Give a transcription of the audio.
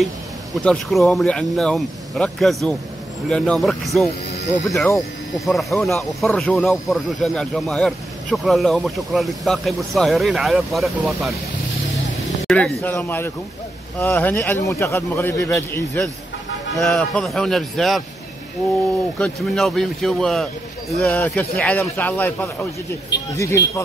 وتنشكرهم لأنهم ركزوا وبدعوا وفرحونا وفرجونا وفرجوا جميع الجماهير. شكرا لهم وشكرا للطاقم والساهرين على الفريق الوطني. السلام عليكم. هنيئا للمنتخب المغربي بهذا الإنجاز. فرحونا بزاف وكنتمناو بيمشيو كاس العالم ان شاء الله يفرحوا، يزيد.